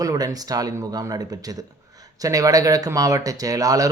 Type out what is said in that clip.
உங்களுடன் ஸ்டாலின் முகாம் நடைபெற்றது. சென்னை வடகிழக்கு மாவட்ட செயலாளர்.